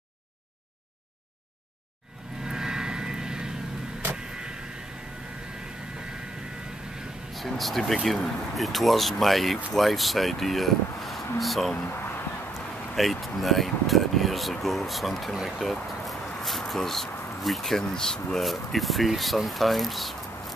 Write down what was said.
Since the beginning, it was my wife's idea some 8, 9, 10 years ago, something like that, because weekends were iffy sometimes.